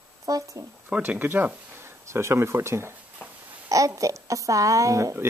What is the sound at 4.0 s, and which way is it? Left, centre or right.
Speech, right.